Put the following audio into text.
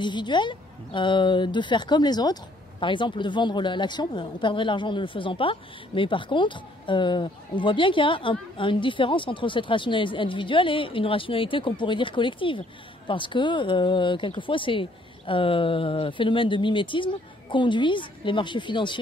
Individuel, de faire comme les autres, par exemple de vendre l'action, on perdrait de l'argent en ne le faisant pas, mais par contre, on voit bien qu'il y a une différence entre cette rationalité individuelle et une rationalité qu'on pourrait dire collective, parce que quelquefois ces phénomènes de mimétisme conduisent les marchés financiers.